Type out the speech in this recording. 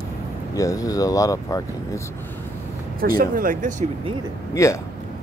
Yeah, this is a lot of parking. It's for something like this, you would need it. Yeah.